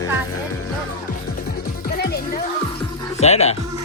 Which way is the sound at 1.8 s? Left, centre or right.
Left.